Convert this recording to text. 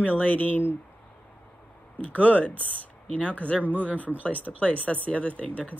Accumulating goods, you know, because they're moving from place to place. That's the other thing. They're